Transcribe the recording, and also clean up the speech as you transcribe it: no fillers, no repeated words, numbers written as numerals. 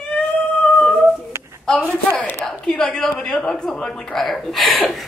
I'm gonna cry right now. Can you not get on video though? Because I'm an ugly crier.